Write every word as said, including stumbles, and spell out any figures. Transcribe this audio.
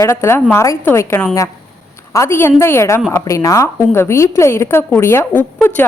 இடத்துல மறைத்து வைக்கணுங்க. அது எந்த இடம் அப்படின்னா, உங்கள் வீட்டில் இருக்கக்கூடிய உப்பு.